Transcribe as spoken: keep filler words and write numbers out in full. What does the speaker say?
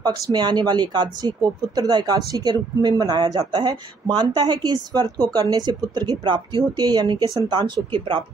पक्ष में आने वाली एकादशी को पुत्रदा एकादशी के रूप में मनाया जाता है। मानता है कि इस व्रत को करने से पुत्र की प्राप्ति होती है, यानी कि संतान सुख की प्राप्ति।